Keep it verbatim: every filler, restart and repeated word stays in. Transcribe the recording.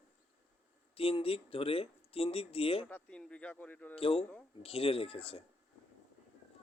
তিন দিক ধরে তিন দিক দিয়ে পুরোটা তিন বিঘা করিডোরের কেউ মতো। ঘিরে রেখেছে।